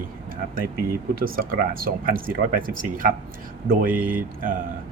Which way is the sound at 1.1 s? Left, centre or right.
Right.